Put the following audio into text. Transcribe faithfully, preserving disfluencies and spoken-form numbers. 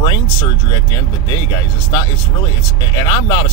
Brain surgery at the end of the day, guys. It's not, it's really, it's, and I'm not a